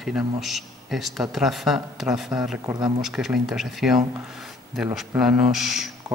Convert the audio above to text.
Imaginamos esta traza, recordamos que es la intersección de los planos.